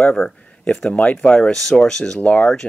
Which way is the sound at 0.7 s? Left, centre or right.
Left.